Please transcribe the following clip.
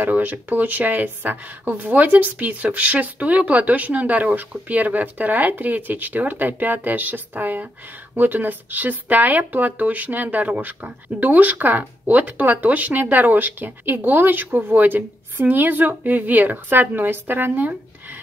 Дорожек. Получается, вводим спицу в шестую платочную дорожку. Первая, вторая, третья, четвертая, пятая, шестая. Вот у нас шестая платочная дорожка. Дужка от платочной дорожки. Иголочку вводим снизу вверх с одной стороны.